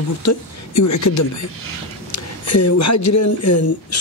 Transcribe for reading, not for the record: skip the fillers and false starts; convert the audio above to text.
Burburtay iyo wixii ka dambeeyay waxaa jireen.